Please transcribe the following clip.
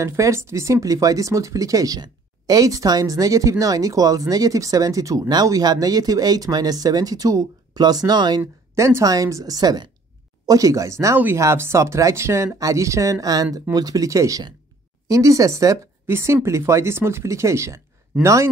First, we simplify this multiplication. 8 times negative 9 equals negative 72. Now we have negative 8 minus 72 plus 9, then times 7. Okay guys, now we have subtraction, addition, and multiplication. In this step, we simplify this multiplication. 9